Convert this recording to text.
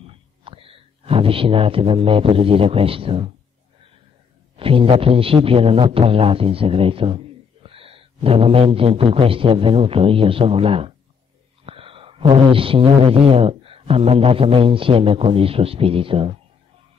Avvicinatevi a me per udire questo. Fin dal principio non ho parlato in segreto. Dal momento in cui questo è avvenuto, io sono là. Ora il Signore Dio ha mandato me insieme con il suo Spirito.